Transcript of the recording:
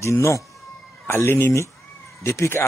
Dit non à l'ennemi depuis que.